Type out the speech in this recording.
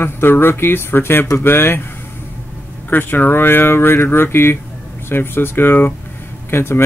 The rookies for Tampa Bay. Christian Arroyo, rated rookie, San Francisco. Kenta.